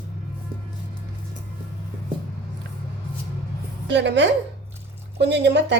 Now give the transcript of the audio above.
இதில் நம்ம கொஞ்சம் கொஞ்சமாக.